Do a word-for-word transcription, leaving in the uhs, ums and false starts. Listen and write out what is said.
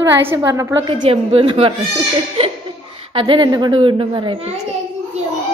പ്രാവശ്യം പറഞ്ഞപ്പോഴൊക്കെ ജമ്പ് എന്ന് പറഞ്ഞു. അതന്നെ എന്നെ കൊണ്ട് വീണ്ടും പറയിപ്പിച്ചു.